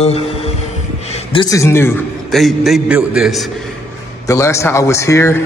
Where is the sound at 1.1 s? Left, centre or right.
Centre.